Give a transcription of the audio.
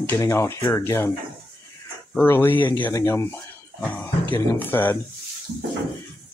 Getting out here again early and getting them fed.